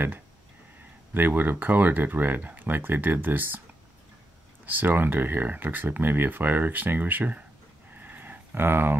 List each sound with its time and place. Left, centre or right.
1.1 s speech: right
4.6 s speech: right
7.9 s a sound: right